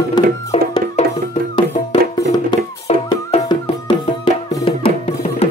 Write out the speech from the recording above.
(no speech)